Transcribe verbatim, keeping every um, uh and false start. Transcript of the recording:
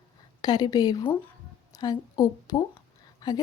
ಕರಿಬೇವು, ಉಪ್ಪು ಹಾಗೆ.